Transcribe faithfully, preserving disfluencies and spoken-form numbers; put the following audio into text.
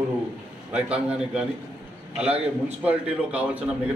రైతాంగానికి కానీ, అలాగే మున్సిపాలిటీలో కావాల్సిన మిగతా.